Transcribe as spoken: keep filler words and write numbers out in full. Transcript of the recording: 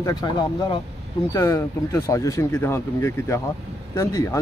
ताका सांगलें, आमदारा, तुमचें तुमचें सजेशन कितें आहा, तुमगें कितें आहा तें दी. आनी.